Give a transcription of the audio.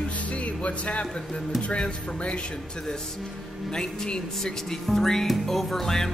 You see what's happened in the transformation to this 1963 Overland.